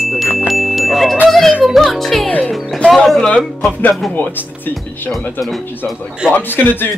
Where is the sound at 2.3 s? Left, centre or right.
Left.